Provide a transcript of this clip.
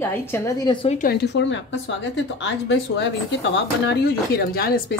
Guys, चंदा दी रसोई 24 में आपका स्वागत है। तो आज मैं सोयाबीन के कबाब बना रही हूँ जो कि रमजान स्पेशल।